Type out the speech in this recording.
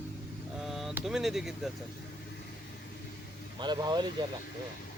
तुम्ही निधी किती द्याल? मला भावाला विचार लागतो.